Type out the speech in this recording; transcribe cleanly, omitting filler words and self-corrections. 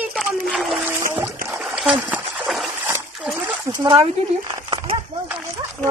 Dito kami na Saan? Mas marami din eh.